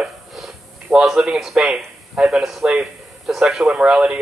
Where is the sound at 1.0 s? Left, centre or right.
Centre.